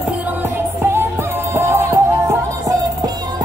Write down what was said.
그런 next level.